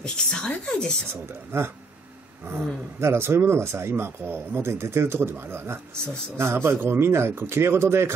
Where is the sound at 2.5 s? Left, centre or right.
Right.